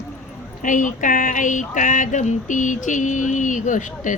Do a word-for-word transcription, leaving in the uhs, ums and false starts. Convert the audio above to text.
ऐका ऐका गमतीची गोष्ट.